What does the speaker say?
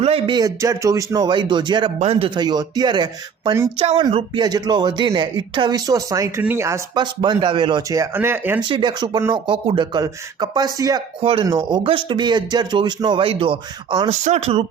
જુલાઈ 2024નો વાયદો જ્યારે બંધ થયો ત્યારે 55 રૂપિયા જેટલો વધીને 2860ની આસપાસ બંધ આવેલો છે. અને એનસીડેક્સ ઉપરનો કોકુડકલ કપાસિયા ખોળનો ઓગસ્ટ 2024નો વાયદો 68.